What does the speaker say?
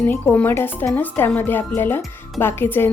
कोमट असतानाच त्यामध्ये आपल्याला बाकीचे.